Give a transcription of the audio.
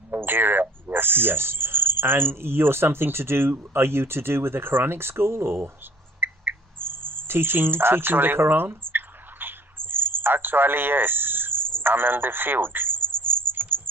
Nigeria, yes. Yes. And you're something to do, are you to do with the Quranic school or teaching the Quran? Actually, yes. I'm in the field.